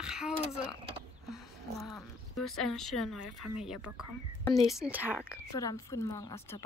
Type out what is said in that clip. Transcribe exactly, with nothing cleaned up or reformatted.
Nach Hause. Mann. Du wirst eine schöne neue Familie bekommen. Am nächsten Tag wurde am frühen Morgen aus der